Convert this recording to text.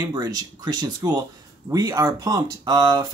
Cambridge Christian School. We are pumped.